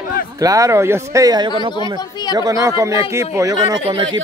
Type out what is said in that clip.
Claro, yo sé, yo conozco mi equipo, yo conozco mi equipo.